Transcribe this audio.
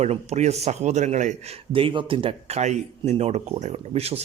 പ്രിയ സഹോദരങ്ങളെ, ദൈവത്തിന്റെ കൈ നിന്നോട് കൂടെയുണ്ട്. വിശ്വസി.